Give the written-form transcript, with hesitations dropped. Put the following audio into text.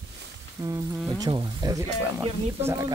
Ocho, así la podemos empezar acá.